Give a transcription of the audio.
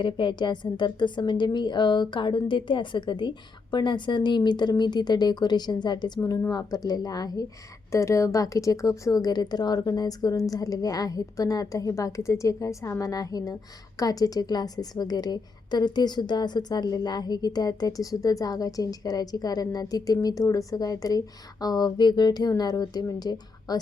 प्यायचे असेल तर तसं म्हणजे मी काढून देते असं कधी, पण असं नेहमी तर मी तिथं डेकोरेशनसाठीच म्हणून वापरलेलं आहे. तर बाकीचे कप्स वगैरे तर ऑर्गनाईज करून झालेले आहेत, पण आता हे बाकीचं जे काय सामान आहे ना, काचेचे ग्लासेस वगैरे, तर ते सुद्धा असं चाललेलं आहे की त्याचीसुद्धा जागा चेंज करायची, कारण ना तिथे मी थोडंसं काहीतरी वेगळं ठेवणार होते, म्हणजे.